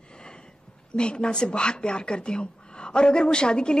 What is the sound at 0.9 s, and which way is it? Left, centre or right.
A woman's voice, left.